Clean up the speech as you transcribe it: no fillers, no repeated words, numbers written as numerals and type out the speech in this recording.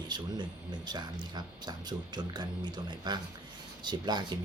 01 13นี่ครับ3สูตรชนกันมีตัวไหนบ้าง 10 ล่างจะมี